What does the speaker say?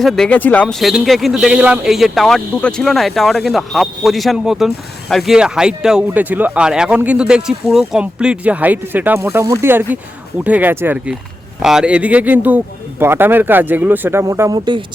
দেখেছিলাম সেদিনকে কিন্তু দেখেছিলাম এই যে টাওয়ার দুটো ছিল না, এই টাওয়ারটা কিন্তু হাফ পজিশন মতন আর কি হাইটটা উঠেছিল। আর এখন কিন্তু দেখছি পুরো কমপ্লিট যে হাইট সেটা মোটামুটি আর কি উঠে গেছে আর কি। আর এদিকে কিন্তু বাটামের কাজ যেগুলো সেটা মোটামুটি।